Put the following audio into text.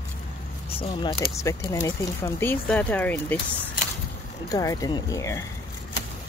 So I'm not expecting anything from these that are in this garden here.